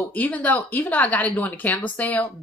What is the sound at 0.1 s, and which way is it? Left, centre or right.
A woman's voice, centre.